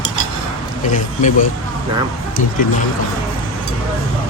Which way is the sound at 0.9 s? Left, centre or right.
Left.